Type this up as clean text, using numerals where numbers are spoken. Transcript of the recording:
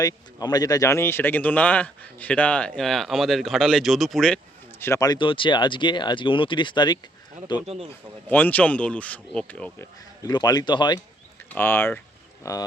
আমরা যেটা জানি সেটা কিন্তু না, সেটা আমাদের ঘাটালের যদুপুরে সেটা পালিত হচ্ছে আজকে 29 তারিখ। তো পঞ্চম দোল উৎসব, ওকে ওকে, এগুলো পালিত হয়। আর।